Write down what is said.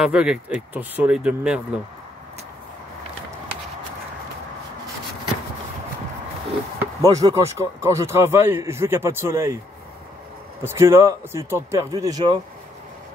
Aveugle avec ton soleil de merde là. Moi je veux quand je travaille, je veux qu'il n'y a pas de soleil. Parce que là, c'est du temps de perdu déjà.